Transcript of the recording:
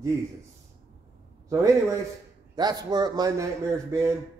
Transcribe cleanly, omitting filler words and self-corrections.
Jesus. So anyways, that's where my nightmare's been.